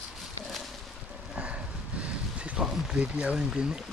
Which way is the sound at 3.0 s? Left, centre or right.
Right.